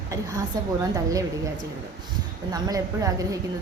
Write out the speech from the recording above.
പരിഹാസപൂർവ്വം തള്ളിവിടുകയാണ് ചെയ്തത്. അപ്പം നമ്മളെപ്പോഴും ആഗ്രഹിക്കുന്നത്.